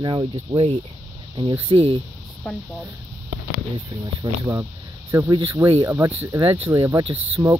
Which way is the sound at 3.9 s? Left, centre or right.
Centre.